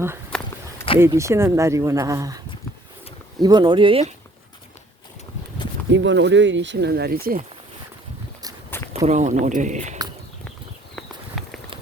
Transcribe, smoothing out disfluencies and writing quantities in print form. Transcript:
내일이 쉬는 날이구나. 이번 월요일? 이번 월요일이 쉬는 날이지? 돌아온 월요일.